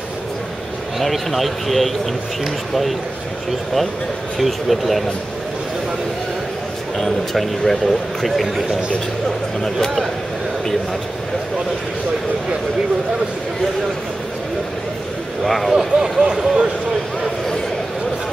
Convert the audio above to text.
American IPA infused with lemon. And a tiny rebel creeping behind it. And I've got the beer mat. Wow.